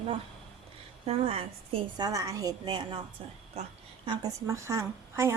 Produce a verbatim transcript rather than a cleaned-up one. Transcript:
เนาะ หลังจากที่สาวหล้าเฮ็ดแล้วเนาะก็เฮาก็สิมาค้างไฟ.